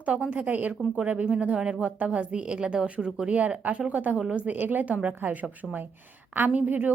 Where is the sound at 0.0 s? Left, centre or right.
Right.